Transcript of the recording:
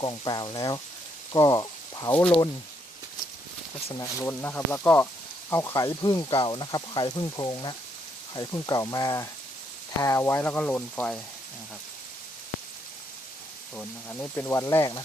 กล่องเปล่าแล้ว ก็เผาลน ลักษณะลนนะครับ แล้วก็เอาไข่ผึ้งเก่านะครับ ไข่ผึ้งโพรงนะไข่ผึ้งเก่ามา ทาไว้แล้วก็ลนไฟนะครับ ลนนะครับนี่เป็นวันแรกนะ